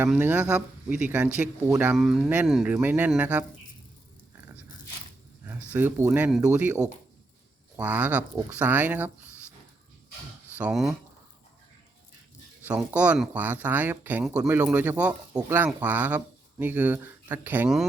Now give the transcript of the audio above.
ดำเนื้อครับ วิธีการเช็คปูดำแน่นหรือไม่แน่นนะครับ ซื้อปูแน่นดูที่อก ขวากับอกซ้ายนะครับ สองก้อนขวาซ้ายครับแข็งกดไม่ลงโดยเฉพาะอกล่างขวาครับ นี่คือถ้าแข็ง